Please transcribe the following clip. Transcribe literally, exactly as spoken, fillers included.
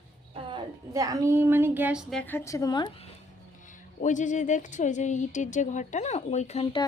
আমি মানে গ্যাস দেখাচ্ছি তোমার, ওই যে যে দেখছো ওই যে ইটের যে ঘরটা না, ওইখানটা।